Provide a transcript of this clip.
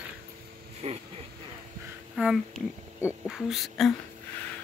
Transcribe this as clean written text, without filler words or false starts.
Who's...